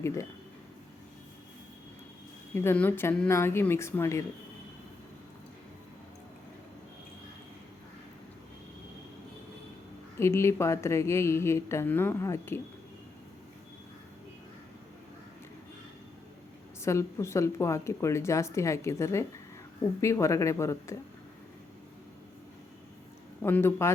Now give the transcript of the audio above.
ಇದನ್ನು ಚೆನ್ನಾಗಿ ಮಿಕ್ಸ್ ಮಾಡಿರಿ. ಇಡ್ಲಿ ಪಾತ್ರೆಗೆ ಈ ಹಿಟ್ಟನ್ನು ಹಾಕಿ ಸ್ವಲ್ಪ ಸ್ವಲ್ಪ ಹಾಕಿಕೊಳ್ಳಿ. ಜಾಸ್ತಿ ಹಾಕಿದರೆ ಉಬ್ಬಿ ಹೊರಗಡೆ ಬರುತ್ತೆ. ಒಂದು.